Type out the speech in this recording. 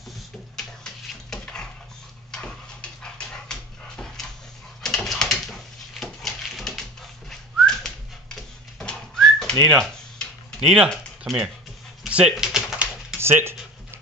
Nina. Nina, come here. Sit. Sit.